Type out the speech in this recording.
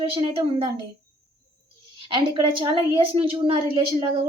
అయితే ఉందండి. అండ్ ఇక్కడ చాలా ఇయర్స్ నుంచి ఉన్న రిలేషన్ లాగా.